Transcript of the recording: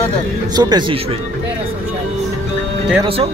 څو پیسې شوې؟ 1300.